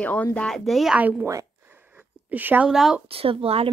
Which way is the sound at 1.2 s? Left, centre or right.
Right.